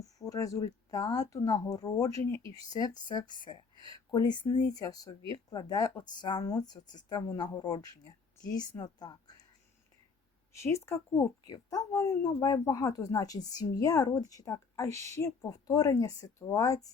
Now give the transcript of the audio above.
Результату, нагородження і все-все-все. Колісниця в собі вкладає от саму цю систему нагородження. Дійсно так. Шістка кубків. Там вона має багато значень. Сім'я, родичі, так, а ще повторення ситуації.